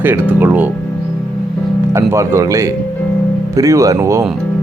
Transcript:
எடுத்துக்கொள்வோம். அன்பார்ந்தவர்களே, பிரிவு அனுபவம்.